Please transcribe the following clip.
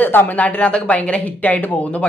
തമിഴ്നാട്ടിനകത്തൊക്കെ ഭയങ്കര ഹിറ്റായിട്ട് പോകുന്നു.